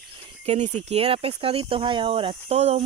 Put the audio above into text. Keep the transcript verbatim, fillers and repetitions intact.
Que ni siquiera pescaditos hay ahora, todo.